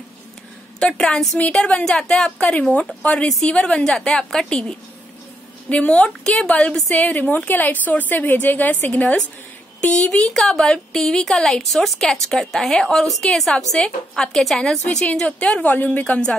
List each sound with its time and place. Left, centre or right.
0.7 s a woman's voice: centre
15.6 s a woman's voice: left